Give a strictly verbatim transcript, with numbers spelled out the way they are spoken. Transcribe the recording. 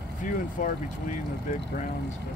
Few and far between the big browns, but.